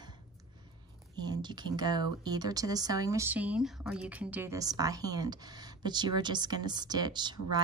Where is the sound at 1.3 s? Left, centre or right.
Centre.